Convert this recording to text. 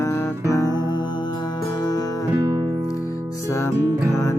ากลา สำคัญ